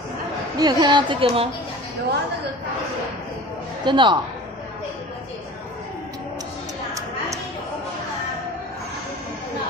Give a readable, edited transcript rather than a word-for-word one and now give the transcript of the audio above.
你有看到这个吗？有啊，那个。真的哦。